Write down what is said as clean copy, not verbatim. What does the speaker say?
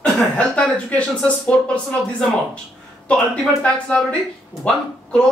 Health and education cess 4% of this amount. तो ultimate tax liability 1 crore.